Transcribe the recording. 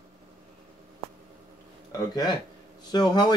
Okay, so how I